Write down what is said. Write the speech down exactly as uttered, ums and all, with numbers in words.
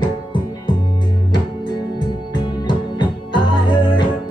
I heard.